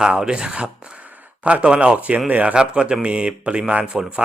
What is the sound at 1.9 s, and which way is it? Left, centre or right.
Speech, right.